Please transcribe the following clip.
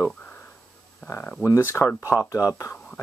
When this card popped up, I